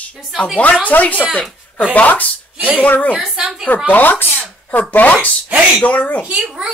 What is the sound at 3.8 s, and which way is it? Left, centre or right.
Speech, left.